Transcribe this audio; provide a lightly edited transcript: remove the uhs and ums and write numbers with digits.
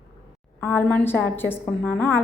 Almonds add చేసుకుంటున్నాను.